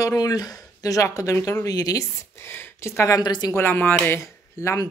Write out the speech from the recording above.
Dormitorul de joacă, dormitorul lui Iris. Știți că aveam dressing-ul ăla mare, l-am